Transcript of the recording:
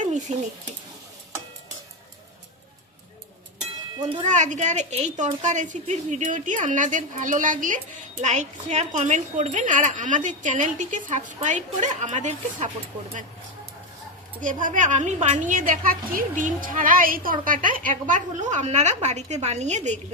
মিশিয়ে নিচ্ছি। বন্ধুরা, আজকের এই তড়কা রেসিপির ভিডিওটি আপনাদের ভালো লাগলে like, share, comment করবেন আর আমাদের চ্যানেলটিকে সাবস্ক্রাইব করে আমাদেরকে সাপোর্ট করবেন। যেভাবে আমি বানিয়ে দেখাচ্ছি ডিম ছাড়া এই তড়কাটা, একবার হলেও আপনারা বাড়িতে বানিয়ে দেখবেন।